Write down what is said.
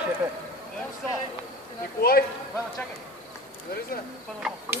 Николай! Чакай. Нали знае?